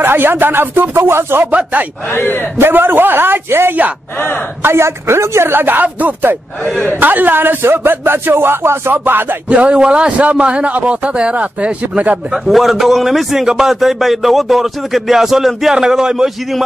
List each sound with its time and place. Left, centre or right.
0.0 s speech: right
2.1 s a man's voice: left
2.6 s speech: right
4.6 s speech: right
9.5 s speech: right
12.3 s a man's voice: centre